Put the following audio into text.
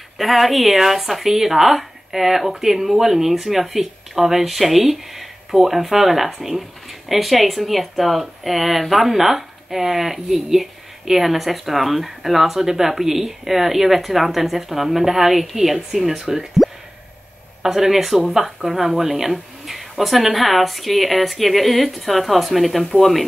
Det här är Safira och det är en målning som jag fick av en tjej på en föreläsning. En tjej som heter Vanna J är hennes efternamn. Eller alltså det börjar på J. Jag vet tyvärr inte hennes efternamn, men det här är helt sinnessjukt. Alltså den är så vacker, den här målningen. Och sen den här skrev jag ut för att ha som en liten påminnelse.